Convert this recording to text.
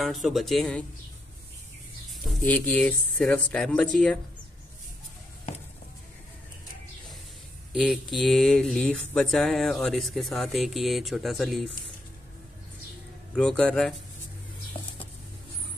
Plants तो बचे हैं, एक ये सिर्फ स्टेम बची है, एक ये लीफ बचा है और इसके साथ एक ये छोटा सा लीफ ग्रो कर रहा है।